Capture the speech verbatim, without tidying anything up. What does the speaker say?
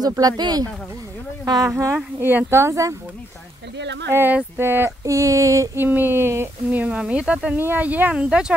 Su platillo. Ajá, y entonces, Bonita, ¿eh? El día de la madre. Este, y, y mi, mi mamita tenía allí, de hecho.